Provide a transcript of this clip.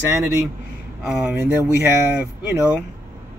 Sanity. And then we have, you know,